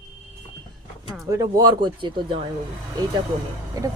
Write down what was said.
ওইটা বর করছে তোর জামাইবাবু, এইটা কনে। এটা।